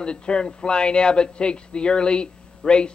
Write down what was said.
The turn, Flying Abbott takes the early race.